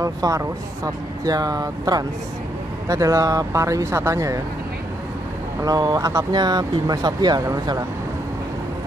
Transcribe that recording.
Alvaro Satya Trans. Itu adalah pariwisatanya ya. Kalau akapnya Bima Satya kalau nggak salah.